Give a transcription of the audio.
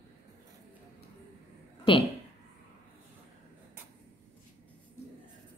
10.